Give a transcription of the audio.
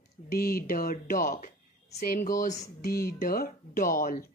D, D, dog. Same goes D, D, doll.